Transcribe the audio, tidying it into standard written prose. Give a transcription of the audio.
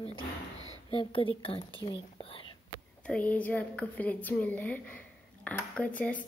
मैं आपको दिखाती हूँ एक बार। तो ये जो आपको फ्रिज मिल रहा है, आपको जस्ट।